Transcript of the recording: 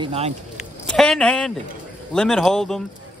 8, 9, 10 handed. Limit hold'em.